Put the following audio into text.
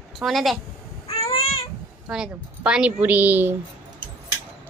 सोने दे, सोने दो। पानी पूरी।